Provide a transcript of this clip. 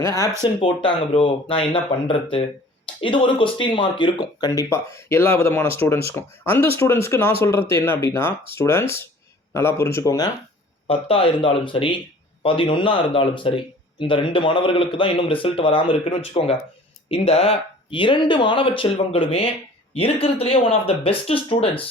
Absent போட்டாங்க bro, நான் என்ன பண்ணுறது? இது ஒரு கொஸ்டின் மார்க் இருக்கும் கண்டிப்பாக எல்லா விதமான ஸ்டூடெண்ட்ஸ்க்கும். அந்த ஸ்டூடெண்ட்ஸ்க்கு நான் சொல்கிறது என்ன அப்படின்னா, ஸ்டூடெண்ட்ஸ் நல்லா புரிஞ்சுக்கோங்க, 10ஆ இருந்தாலும் சரி 11ஆ இருந்தாலும் சரி, இந்த ரெண்டு மாணவர்களுக்கு தான் இன்னும் ரிசல்ட் வராமல் இருக்குன்னு வச்சுக்கோங்க. இந்த இரண்டு மாணவ செல்வங்களுமே இருக்கிறதுலேயே one of the best students.